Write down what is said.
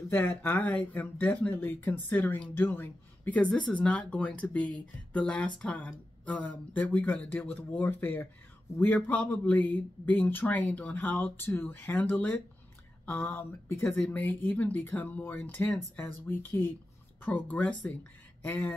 That I am definitely considering doing, because this is not going to be the last time that we're going to deal with warfare. We are probably being trained on how to handle it, because it may even become more intense as we keep progressing. And